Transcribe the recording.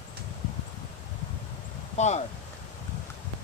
Fire.